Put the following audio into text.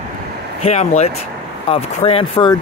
Hamlet of Cranford,